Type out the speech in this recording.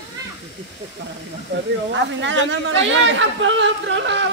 Al final la norma lo llegan por el otro lado.